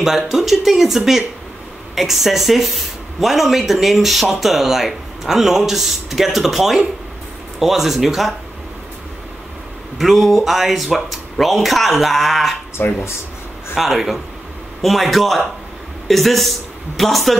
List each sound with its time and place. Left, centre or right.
0.0 s speech: centre
9.9 s speech: centre
12.8 s speech: left
13.7 s speech: centre